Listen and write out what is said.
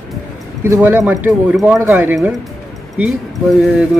ഇതുപോലെ മറ്റ് ഒരുപാട് കാര്യങ്ങൾ ഈ ഇത്.